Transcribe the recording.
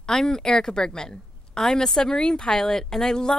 I'm Erica Bergman. I'm a submarine pilot, and I love